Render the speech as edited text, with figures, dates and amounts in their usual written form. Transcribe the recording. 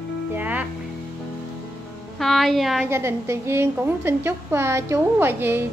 Dạ. Thôi gia đình Tùy Duyên cũng xin chúc chú và dì.